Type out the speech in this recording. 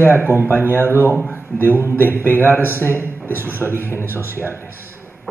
Acompañado de un despegarse de sus orígenes sociales.